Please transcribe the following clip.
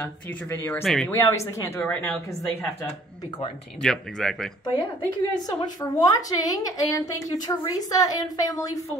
a future video or something. Maybe. We obviously can't do it right now because they have to be quarantined. Yep, exactly. But yeah, thank you guys so much for watching, and thank you, Teresa and family, for